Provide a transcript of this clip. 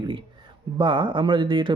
বা আমরা যদি এটা